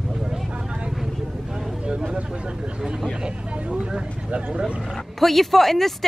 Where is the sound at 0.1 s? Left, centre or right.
Right.